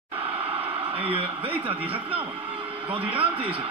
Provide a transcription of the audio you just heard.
En je weet dat hij gaat knallen. Want die ruimte is er.